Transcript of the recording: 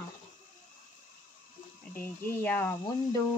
ಅಡಿಗೆಯ ಒಂದು.